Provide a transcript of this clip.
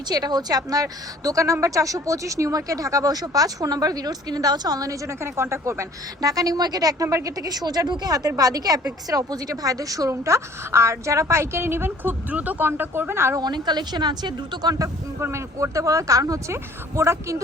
এটা হচ্ছে আপনার দোকান number 425, new market, Dhaka 1205। Phone number ভিডিওর স্ক্রিনে দেওয়া হচ্ছে, অনলাইনের জন্য এখানে কন্ট্যাক্ট করবেন। Dhaka new market 1 number gate থেকে সোজা ঢুকে হাতের বাদিকে অ্যাপেক্সের অপোজিটে ভাইদের শোরুমটা। আর যারা পাইকারি নেবেন খুব দ্রুত কন্ট্যাক্ট করবেন, আরও অনেক কালেকশন আছে, দ্রুত কন্ট্যাক্ট করবেন করতে বলার কারণ হচ্ছে প্রোডাক্ট কিন্তু।